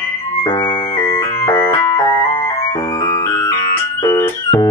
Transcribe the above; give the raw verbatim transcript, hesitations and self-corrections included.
(no speech)